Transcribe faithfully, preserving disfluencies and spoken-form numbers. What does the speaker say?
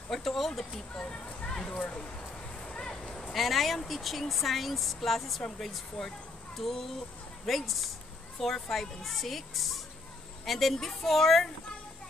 Or to all the people in the world. And I am teaching science classes from grades four to grades four, five, and six. And then before,